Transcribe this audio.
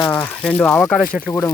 రెండు ఆవకాడో చెట్లు కూడా.